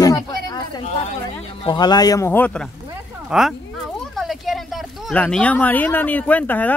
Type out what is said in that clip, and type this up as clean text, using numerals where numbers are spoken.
Ojalá hayamos otra. ¿Ah? A uno le quieren dar duro. La niña Marina ni cuenta se da.